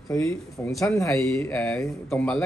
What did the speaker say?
佢逢親係動物咧。